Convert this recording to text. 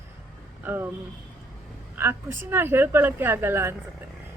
ಆ ಖುಷಿನ ಹೇಳ್ಕೊಳ್ಳೋಕ್ಕೆ ಆಗಲ್ಲ ಅನಿಸುತ್ತೆ.